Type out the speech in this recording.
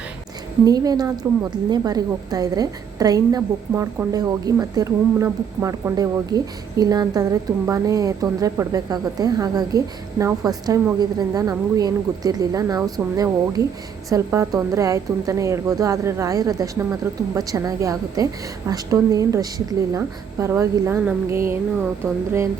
ನೀವೇನಾದರೂ ಮೊದಲನೇ ಬಾರಿಗೆ ಹೋಗ್ತಾ ಇದ್ದರೆ ಟ್ರೈನ್ನ ಬುಕ್ ಮಾಡಿಕೊಂಡೇ ಹೋಗಿ ಮತ್ತು ರೂಮ್ನ ಬುಕ್ ಮಾಡಿಕೊಂಡೇ ಹೋಗಿ, ಇಲ್ಲ ಅಂತಂದರೆ ತುಂಬಾ ತೊಂದರೆ ಪಡಬೇಕಾಗುತ್ತೆ. ಹಾಗಾಗಿ ನಾವು ಫಸ್ಟ್ ಟೈಮ್ ಹೋಗಿದ್ರಿಂದ ನಮಗೂ ಏನು ಗೊತ್ತಿರಲಿಲ್ಲ. ನಾವು ಸುಮ್ಮನೆ ಹೋಗಿ ಸ್ವಲ್ಪ ತೊಂದರೆ ಆಯಿತು ಅಂತಲೇ ಹೇಳ್ಬೋದು. ಆದರೆ ರಾಯರ ದರ್ಶನ ಮಾತ್ರ ತುಂಬ ಚೆನ್ನಾಗಿ ಆಗುತ್ತೆ. ಅಷ್ಟೊಂದೇನು ರಶ್ ಇರಲಿಲ್ಲ, ಪರವಾಗಿಲ್ಲ, ನಮಗೆ ಏನು ತೊಂದರೆ ಅಂತ.